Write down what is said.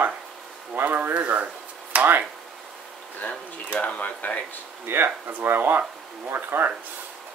Why am I rear guard? Fine. Because that means you draw more cards. Yeah, that's what I want. More cards.